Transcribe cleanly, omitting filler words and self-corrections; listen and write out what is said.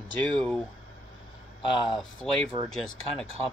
Dew flavor just kind of